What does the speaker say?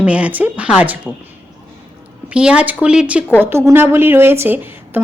আছে ভাজবো। পেঁয়াজ কলির যে কত গুণাবলী রয়েছে।